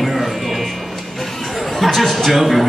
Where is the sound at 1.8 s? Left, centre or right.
Centre.